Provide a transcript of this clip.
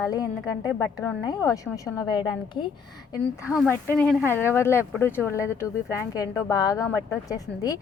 ఎందుకంటే బట్టలు ఉన్నాయి వాషింగ్ మిషన్లో వేయడానికి. ఇంత మట్టి నేను హైదరాబాద్లో ఎప్పుడూ చూడలేదు, to be frank. ఏంటో బాగా మట్టి వచ్చేసింది.